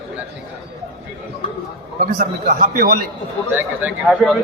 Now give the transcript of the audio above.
Okay sir, మీకు happy Holi. Thank you, thank you.